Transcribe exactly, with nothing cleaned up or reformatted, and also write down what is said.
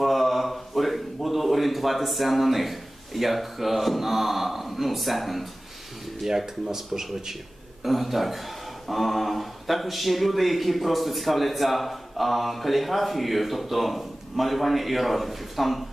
Е, ори- Буду орієнтуватися на них, як е, на, ну, сегмент. Як на споживачів. Е, Так. А, також є люди, які просто цікавляться а, каліграфією, тобто малювання іерогліфів. Там.